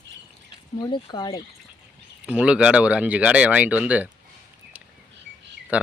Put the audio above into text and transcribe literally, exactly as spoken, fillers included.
முழு காடை. முழு காடை ஒரு அஞ்சு காடையை வாங்கிட்டு வந்து.